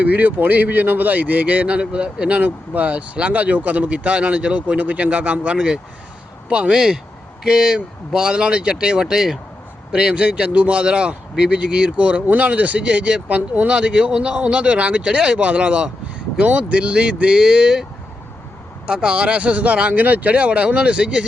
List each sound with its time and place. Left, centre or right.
0.0 s speech: right; by 17.8 s centre
18.9 s speech: centre